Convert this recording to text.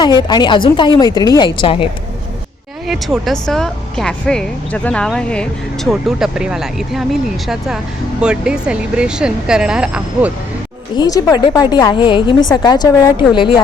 आहेत आणि अजून काही मैत्रिणी यायच्या आहेत. हे छोटंसं कॅफे ज्याचं नाव आहे छोटू टपरीवाला, इथे आम्ही लिशाचा बर्थडे सेलिब्रेशन करणार आहोत. ही जी बर्थडे पार्टी आहे ही मी सकाळच्या वेळात ठेवलेली आहे.